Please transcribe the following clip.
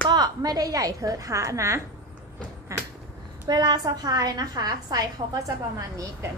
ก็ไม่ได้ใหญ่เทอะทะนะ เวลาสะพายนะคะไซส์เขาก็จะประมาณนี้เดี๋ยว